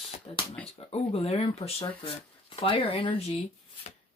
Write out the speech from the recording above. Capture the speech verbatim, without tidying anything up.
That's a nice card. Oh, Galarian Perrserker. Fire Energy.